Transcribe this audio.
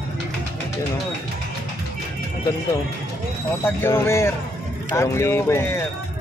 Yan oh. Ang ganda oh. O, Tag Heuer. 2,000. Tag Heuer.